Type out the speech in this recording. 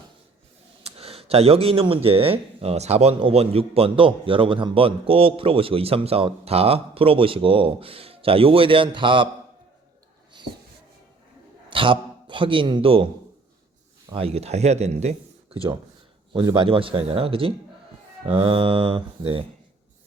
자, 여기 있는 문제 4번, 5번, 6번도 여러분 한번 꼭 풀어보시고 2, 3, 4, 5 다 풀어보시고 자, 요거에 대한 답 확인도 아, 이거 다 해야 되는데, 그죠? 오늘 마지막 시간이잖아, 그지? 네.